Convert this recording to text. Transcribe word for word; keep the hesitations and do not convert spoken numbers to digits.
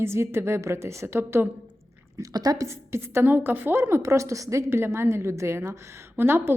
Звідти вибратися. Тобто ота підстановка форми, просто сидить біля мене людина, вона.